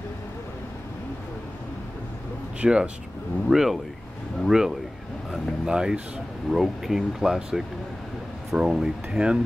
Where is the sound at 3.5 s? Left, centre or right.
Centre.